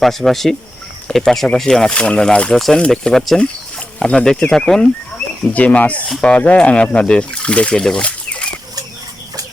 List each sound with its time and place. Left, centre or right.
0.0 s speech: centre
5.5 s speech: centre